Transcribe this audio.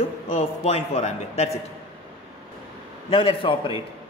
0.4 ampere. That's it. Now let's operate.